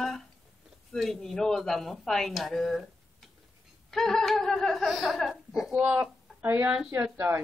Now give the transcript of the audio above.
ついにローザもファイナル。ここはアイアンシアター。